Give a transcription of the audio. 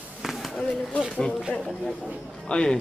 Oh, iya.